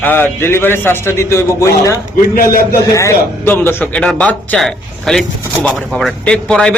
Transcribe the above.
Delivery চার্জটা দিতে হইব গইনা। গুইন্না লেবদা। একদম দর্শক, এটার বাচ্চা খালি ও বাবারে বাবারে টেক পড়াইবে।